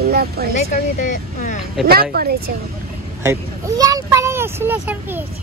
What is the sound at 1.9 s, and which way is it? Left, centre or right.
Speech, right.